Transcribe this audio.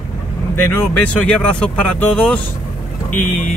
De nuevo, besos y abrazos para todos y